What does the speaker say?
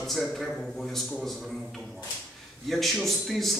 Це треба обов'язково звернути увагу. Якщо стисло,